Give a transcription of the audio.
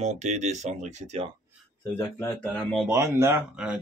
Monter, descendre, etc. Ça veut dire que là, tu as la membrane, là, à